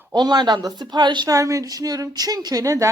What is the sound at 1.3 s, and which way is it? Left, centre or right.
Speech, right.